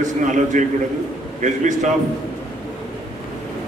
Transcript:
అలో చేయకూడదు. SB staff.